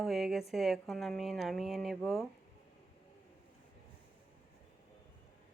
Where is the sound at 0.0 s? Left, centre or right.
Centre.